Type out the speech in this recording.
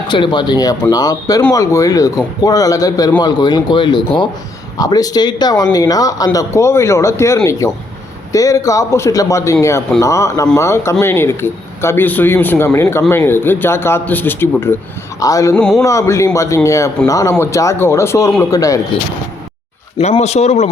Side பார்த்தீங்க அப்படின்னா பெருமாள் கோயில் இருக்கும். கூடலழகர் பெருமாள் கோயில்னு கோயில் இருக்கும். அப்படியே ஸ்ட்ரெயிட்டாக வந்தீங்கன்னா அந்த கோவிலோட தேர் நிற்கும். தேருக்கு ஆப்போசிட்டில் பார்த்தீங்க அப்படின்னா நம்ம கம்பெனி இருக்குது. கபீர் ஸ்வீமிங் கம்பெனின்னு கம்பெனி இருக்குது. Jack authorised distributor. அதுலேருந்து மூணாவது பில்டிங் பார்த்தீங்க அப்படின்னா நம்ம ஜாக்கோட ஷோரூம் லொக்கேட் ஆகிருக்கு. நம்ம ஷோரூமில்.